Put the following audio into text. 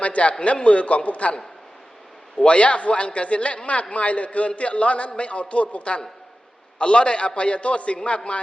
มาจากน้ำมือของพวกท่าน วะยะฟูอันกะซีรและมากมายเหลือเกินที่อัลลอฮ์นั้นไม่เอาโทษพวกท่าน อัลลอฮ์ได้อภัยโทษสิ่งมากมาย